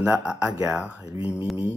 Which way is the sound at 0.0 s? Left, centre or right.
Centre.